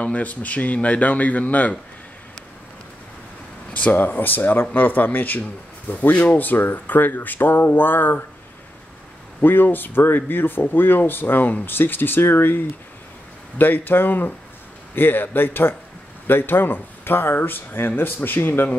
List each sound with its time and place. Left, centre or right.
0.0 s speech: left
3.7 s speech: left
9.4 s speech: left